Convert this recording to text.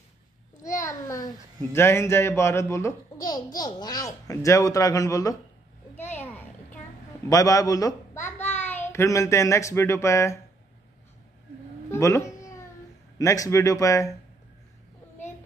जय हिंद जय भारत बोल दो, जय उत्तराखंड बोल दो, बाय बाय बोल दो। Bye bye. फिर मिलते हैं नेक्स्ट वीडियो पे। बोलो नेक्स्ट वीडियो पे।